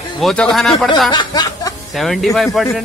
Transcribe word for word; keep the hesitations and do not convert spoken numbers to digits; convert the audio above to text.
वो तो खाना पड़ता। Seventy five percent.